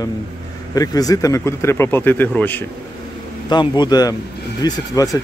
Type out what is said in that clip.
реквізитами, куди треба проплатити гроші. Там буде 220.